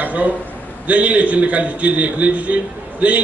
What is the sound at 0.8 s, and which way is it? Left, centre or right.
A man's voice, right.